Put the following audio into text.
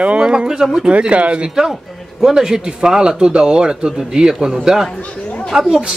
É uma coisa muito triste. Então, quando a gente fala toda hora, todo dia, quando dá, a